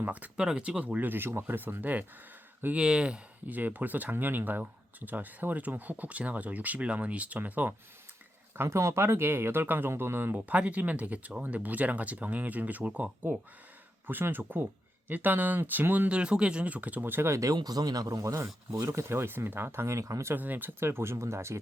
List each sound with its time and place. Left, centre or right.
0.0 s speech: right
0.3 s speech: centre
2.7 s speech: centre
3.4 s speech: right
8.5 s speech: right
10.3 s speech: right
14.1 s speech: right
16.0 s speech: centre; by 17.4 s right
17.4 s speech: right
20.3 s speech: right